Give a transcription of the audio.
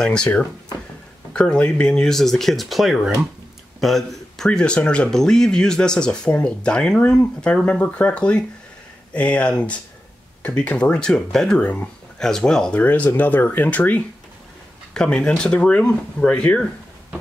Things here. Currently being used as the kids' playroom, but previous owners, I believe, used this as a formal dining room, if I remember correctly, and could be converted to a bedroom as well. There is another entry coming into the room right here.